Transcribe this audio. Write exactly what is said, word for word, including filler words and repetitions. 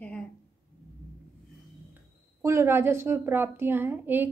है। कुल राजस्व प्राप्तियां हैं एक।